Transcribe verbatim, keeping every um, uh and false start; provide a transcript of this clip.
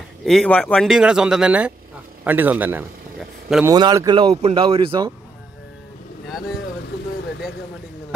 ഈ വ- വണ്ടി നിങ്ങളെ സ്വന്തം തന്നെ? വണ്ടി സ്വന്തം തന്നെയാണ്. നിങ്ങൾ മൂന്നാൾക്കുള്ള വകുപ്പ് ഉണ്ടാവും ഒരു ദിവസം. ഞാൻ അവർക്കൊന്ന് റെഡിയാക്കാൻ വേണ്ടി.